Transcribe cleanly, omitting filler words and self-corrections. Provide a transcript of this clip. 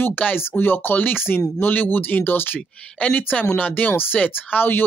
You guys, your colleagues in Nollywood industry, anytime una dey on set, how you.